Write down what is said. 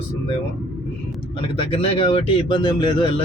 వస్తుందేమో. మనకి దగ్గరనే కాబట్టి ఇబ్బంది ఏం లేదు.